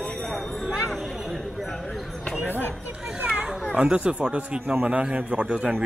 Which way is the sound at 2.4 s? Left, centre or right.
Left.